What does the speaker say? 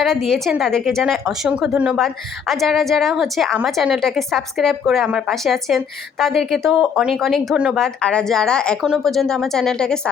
যারা দিয়েছেন তাদেরকে জানাই অসংখ্য ধন্যবাদ। আর যারা যারা হচ্ছে আমার চ্যানেলটাকে সাবস্ক্রাইব করে আমার পাশে আছেন তাদেরকে তো অনেক অনেক ধন্যবাদ। আর যারা এখনও পর্যন্ত আমার চ্যানেলটাকে